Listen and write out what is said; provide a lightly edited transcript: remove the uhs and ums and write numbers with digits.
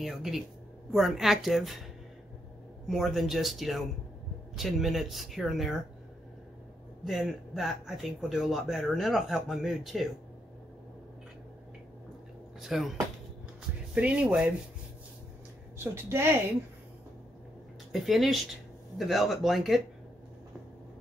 You know, getting where I'm active more than just, you know, 10 minutes here and there, then that I think will do a lot better, and that'll help my mood too. So, but anyway, so today I finished the velvet blanket.